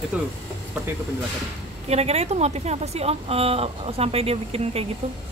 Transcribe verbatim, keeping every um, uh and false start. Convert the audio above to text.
Itu seperti itu penjelasannya. Kira-kira itu motifnya apa sih, Om, uh, sampai dia bikin kayak gitu?